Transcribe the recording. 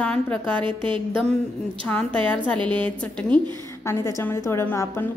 छान प्रकारे ते एकदम छान तयार झालेली आहे चटणी. आणि त्याच्यामध्ये थोडं आपण.